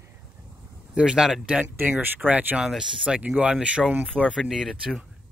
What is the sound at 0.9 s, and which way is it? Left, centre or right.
Speech, centre.